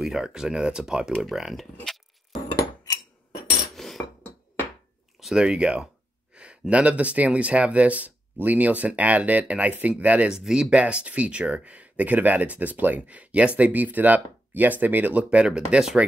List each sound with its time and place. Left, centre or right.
0.0 s speech: centre
3.7 s cutlery: centre
5.3 s speech: centre
10.3 s speech: centre; by 15.2 s right
15.4 s speech: centre